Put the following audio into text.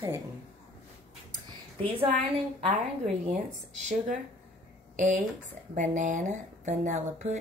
Pudding. These are our ingredients: sugar, eggs, banana, vanilla pudding.